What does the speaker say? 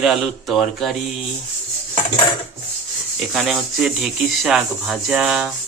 আলুর তরকারি, এখানে হচ্ছে ঢেঁকির শাক ভাজা।